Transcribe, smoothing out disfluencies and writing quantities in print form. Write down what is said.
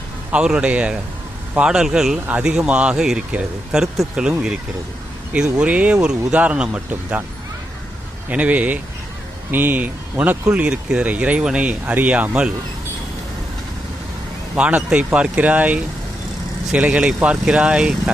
அவருடைய பாடல்கள் அதிகமாக இருக்கிறது, கருத்துக்களும் இருக்கிறது. இது ஒரே ஒரு உதாரணம் மட்டும்தான். எனவே நீ உனக்குள் இருக்கிற இறைவனை அறியாமல் வானத்தை பார்க்கிறாய், சிலைகளை பார்க்கிறாய்.